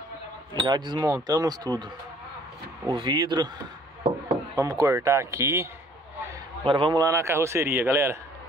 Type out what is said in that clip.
Já desmontamos tudo. O vidro, vamos cortar aqui. Agora vamos lá na carroceria, galera.